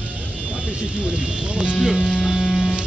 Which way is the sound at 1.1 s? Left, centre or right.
Right.